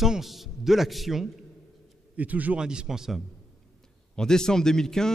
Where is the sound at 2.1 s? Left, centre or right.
Right.